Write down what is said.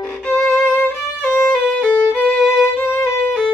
(no speech)